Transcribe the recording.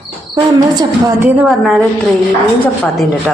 അപ്പോൾ നമ്മൾ ചപ്പാത്തി എന്ന് പറഞ്ഞാൽ ഇത്രയും ചപ്പാത്തി ഉണ്ട് കേട്ടോ.